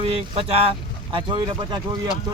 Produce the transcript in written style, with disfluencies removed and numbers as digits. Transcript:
50, આ 24 ને 50, 24.